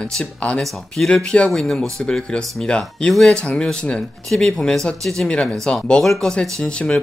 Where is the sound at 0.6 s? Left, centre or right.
Centre.